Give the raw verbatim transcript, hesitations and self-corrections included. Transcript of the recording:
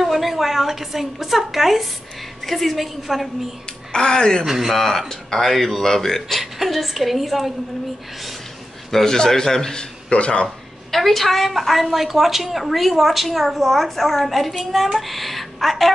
Wondering why Alec is saying, "What's up, guys?" It's because he's making fun of me. I am not. I love it. I'm just kidding. He's not making fun of me. No, it's just every time. Go, Tom. Every time I'm like watching, re-watching our vlogs or I'm editing them, I,